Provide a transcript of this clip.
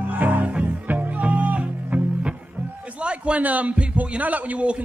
It's like when people, you know, like when you walk